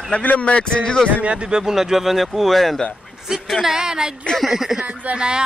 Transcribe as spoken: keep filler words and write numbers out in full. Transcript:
Na vile mme exchange hizo simu. Yaani hadi babe unajua venye kuenda. Si tuna yeye anajua, but tunaanza na.